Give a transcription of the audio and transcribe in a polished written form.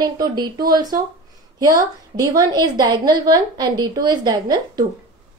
Into D2 also. Here D1 is diagonal 1 and D2 is diagonal 2.